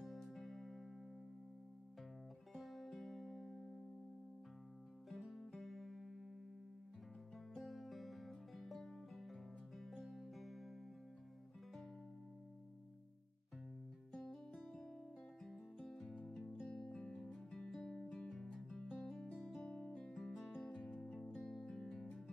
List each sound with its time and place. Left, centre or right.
0.0 s music: centre
2.5 s music: centre
5.1 s music: centre
7.5 s music: centre
14.1 s music: centre
16.7 s music: centre